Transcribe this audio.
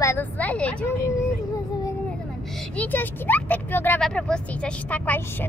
Menos, né, gente? Mais ou menos. Gente, acho que dá tempo pra eu gravar pra vocês. Acho que tá quase chegando.